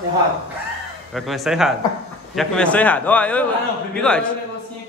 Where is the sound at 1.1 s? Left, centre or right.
Centre.